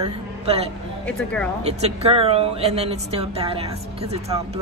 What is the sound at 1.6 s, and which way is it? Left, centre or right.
A woman's voice, right.